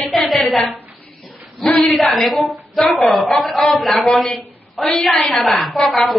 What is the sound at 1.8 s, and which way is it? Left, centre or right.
A woman's voice, centre.